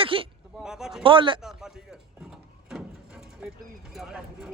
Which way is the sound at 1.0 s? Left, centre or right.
Centre.